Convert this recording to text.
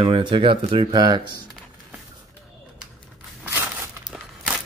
I'm going to take out the 3 packs.